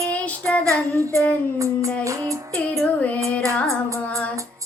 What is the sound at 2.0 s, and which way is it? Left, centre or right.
Music, right.